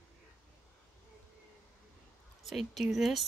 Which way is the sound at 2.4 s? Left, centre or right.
Centre.